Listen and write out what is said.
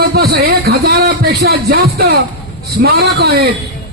जवळपास 1000पेक्षा जास्त स्मारक आहेत.